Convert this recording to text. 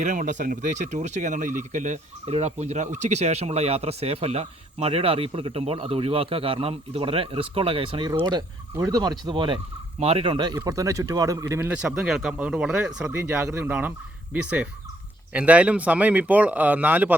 തീരമുള്ള സ്ഥലങ്ങൾ, പ്രത്യേകിച്ച് ടൂറിസ്റ്റ് കേന്ദ്രങ്ങൾ ഇല്ലിക്കൽക്കല്ല്, എലിവിള, പൂഞ്ചിറ, ഉച്ചയ്ക്ക് ശേഷമുള്ള യാത്ര സേഫല്ല. മഴയുടെ അറിയിപ്പുകൾ കിട്ടുമ്പോൾ അത് ഒഴിവാക്കുക. കാരണം ഇത് വളരെ റിസ്ക്കുള്ള കേസാണ്. ഈ റോഡ് ഉഴുതു മറിച്ചതുപോലെ മാറിയിട്ടുണ്ട്. ഇപ്പോൾ തന്നെ ചുറ്റുപാടും ഇടിമിന്നലിന്റെ ശബ്ദം കേൾക്കാം. അതുകൊണ്ട് വളരെ ശ്രദ്ധയും ജാഗ്രതയും ഉണ്ടാവണം. Be safe. എന്തായാലും സമയം ഇപ്പോൾ 4:10.